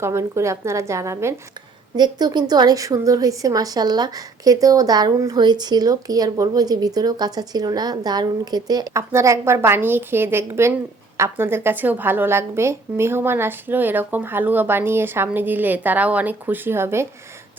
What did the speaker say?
Comment করে আপনারা জানাবেন। দেখতেও কিন্তু অনেক সুন্দর হয়েছে মাশাআল্লাহ, খেতেও দারুণ হয়েছিল। কি আর বলবো, যে ভিতরেও কাঁচা ছিল না, দারুণ খেতে। আপনারা একবার বানিয়ে খেয়ে দেখবেন, আপনাদের কাছেও ভালো লাগবে। মেহমান আসলেও এরকম হালুয়া বানিয়ে সামনে দিলে তারাও অনেক খুশি হবে।